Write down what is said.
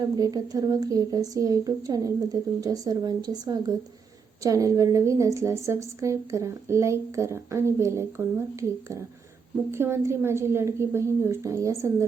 Update Atharva creators या YouTube चॅनलमध्ये तुमच्या सर्वांचे स्वागत. चॅनलवर नवीन असल्यास सबस्क्राईब करा, लाईक करा आणि बेल आयकॉनवर क्लिक करा. मुख्यमंत्री माझी लाडकी बहीण योजना या संदर्भात.